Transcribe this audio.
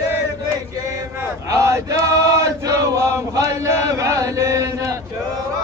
عادات ومخلف علينا.